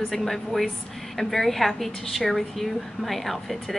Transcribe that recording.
Losing my voice. I'm very happy to share with you my outfit today.